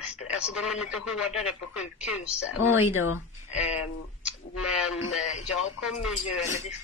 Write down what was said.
Alltså de är lite hårdare på sjukhusen. Oj då. Men jag kommer ju, eller vi